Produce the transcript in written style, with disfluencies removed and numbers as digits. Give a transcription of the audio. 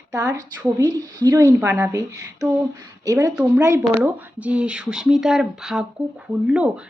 তার ছবির হিরোইন বানাবে। তো এবারে তোমরাই বলো যে সুস্মিতার ভাগ্য খুললো।